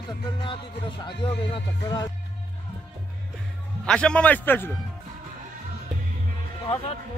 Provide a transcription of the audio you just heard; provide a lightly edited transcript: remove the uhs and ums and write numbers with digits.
चक्कर नहीं आती, तेरा शादी हो गई ना, चक्कर आ। हाशम मामा इस पे चलो।